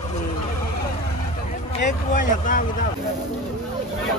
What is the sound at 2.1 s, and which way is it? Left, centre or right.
Speech, left.